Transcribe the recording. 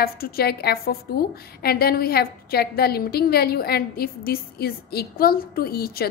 Have to check f of 2 and then we have to check the limiting value, and if this is equal to each